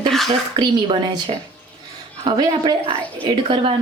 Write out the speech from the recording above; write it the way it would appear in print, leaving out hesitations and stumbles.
એકદમ સરસ ક્રીમી બને છે. હવે આપણે એડ કરવાનું.